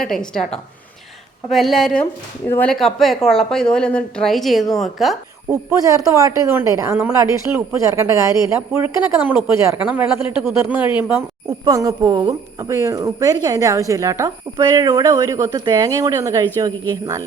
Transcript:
ടേസ്റ്റാട്ടോ. അപ്പോൾ എല്ലാവരും ഇതുപോലെ കപ്പയൊക്കെ ഉള്ളപ്പോൾ ഇതുപോലെ ഒന്ന് ട്രൈ ചെയ്ത് നോക്കുക. ഉപ്പ് ചേർത്ത് വാട്ടിയതുകൊണ്ട് നമ്മൾ അഡീഷണൽ ഉപ്പ് ചേർക്കേണ്ട കാര്യമില്ല. പുഴുക്കിനൊക്കെ നമ്മൾ ഉപ്പ് ചേർക്കണം. വെള്ളത്തിലിട്ട് കുതിർന്ന് കഴിയുമ്പം ഉപ്പ് അങ്ങ് പോകും. അപ്പോൾ ഈ ഉപ്പേരിക്ക് അതിന്റെ ആവശ്യമില്ല കേട്ടോ. ഉപ്പേരിയുടെ കൂടെ ഒരു കൊത്ത് തേങ്ങയും കൂടി ഒന്ന് കഴിച്ച് നോക്കിക്കേ, നല്ല.